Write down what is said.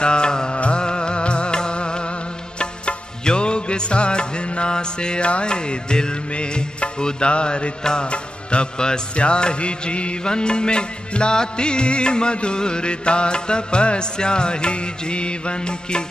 योग साधना से आए दिल में उदारता, तपस्या ही जीवन में लाती मधुरता, तपस्या ही जीवन की।